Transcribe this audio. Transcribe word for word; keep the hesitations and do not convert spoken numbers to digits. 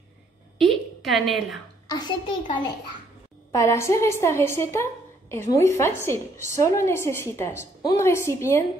Y canela. Aceite y canela. Para hacer esta receta es muy fácil, solo necesitas un recipiente.